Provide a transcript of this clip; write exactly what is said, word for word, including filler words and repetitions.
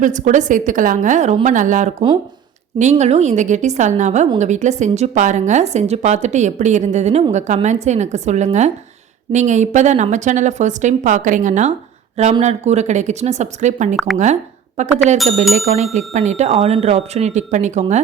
கூட சேர்த்துக்கலாங்க, ரொம்ப நல்லாயிருக்கும். நீங்களும் இந்த கெட்டி சால்னாவை உங்கள் வீட்டில் செஞ்சு பாருங்கள். செஞ்சு பார்த்துட்டு எப்படி இருந்ததுன்னு உங்கள் கமெண்ட்ஸை எனக்கு சொல்லுங்கள். நீங்கள் இப்போ தான் நம்ம சேனலை ஃபர்ஸ்ட் டைம் பார்க்குறீங்கன்னா ராம்நாட் கூரை கடை கிச்சனை சப்ஸ்கிரைப் பண்ணிக்கோங்க. பக்கத்தில் இருக்க பெல் ஐக்கானையும் கிளிக் பண்ணிவிட்டு ஆல்ன்ற ஆப்ஷனை டிக் பண்ணிக்கோங்க.